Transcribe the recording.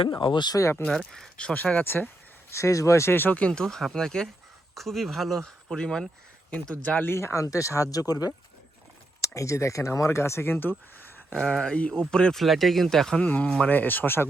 অবশ্যই আপনার শশা গাছে শেষ বয়সে এসেও কিন্তু আপনাকে খুবই ভালো পরিমাণ কিন্তু জালি আনতে সাহায্য করবে। এই যে দেখেন আমার গাছে কিন্তু এই উপরের ফ্ল্যাটে কিন্তু এখন মানে শশা।